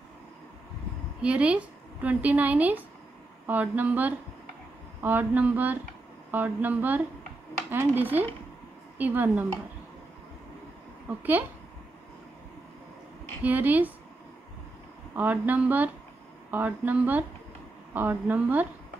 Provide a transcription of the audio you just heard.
Here is 29 is odd number, odd number, odd number, and this is even number. Okay. Here is odd number, odd number, odd number.